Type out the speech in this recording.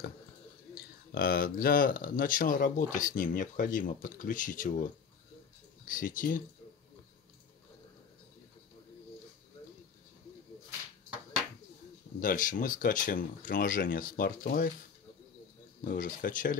Для начала работы с ним необходимо подключить его к сети. Дальше мы скачиваем приложение Smart Life. Мы уже скачали.